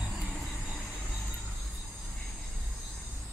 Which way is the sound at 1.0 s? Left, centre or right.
Centre.